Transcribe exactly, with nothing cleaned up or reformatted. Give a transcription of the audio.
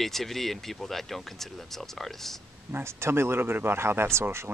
Creativity in people that don't consider themselves artists. Nice. Tell me a little bit about how that social